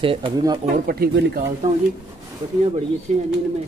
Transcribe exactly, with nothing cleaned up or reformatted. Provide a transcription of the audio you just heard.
अभी मैं और पट्टी को निकालता हूँ जी। पट्टियाँ बड़ी अच्छी हैं जी इनमें।